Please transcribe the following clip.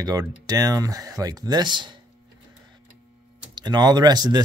Go down like this, and all the rest of this.